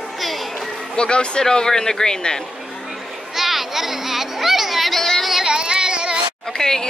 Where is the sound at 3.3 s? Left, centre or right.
Centre.